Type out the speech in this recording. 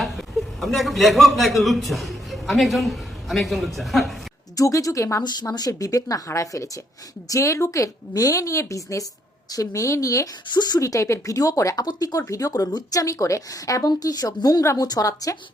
আপনি একজন লেখক না একজন লুচ্চা? আমি একজন লুচ্চা। যুগে যুগে মানুষ মানুষের বিবেক না হারায় ফেলেছে। যে লোকের মেয়ে নিয়ে বিজনেস, সে মেয়ে নিয়ে সুসুরি টাইপের ভিডিও করে, আপত্তিকর ভিডিও করে, লুচ্চামি করে এবং কি সব নোংরামো ছড়াচ্ছে।